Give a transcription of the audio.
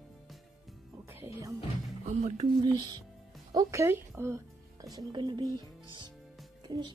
Okay, I'm gonna do this. Okay, cause I'm gonna.